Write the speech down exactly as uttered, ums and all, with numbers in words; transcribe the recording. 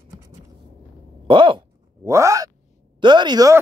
Oh, what? thirty though?